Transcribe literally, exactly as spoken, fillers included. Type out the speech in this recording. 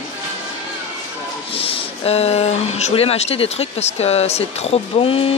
Euh, je voulais m'acheter des trucs parce que c'est trop bon.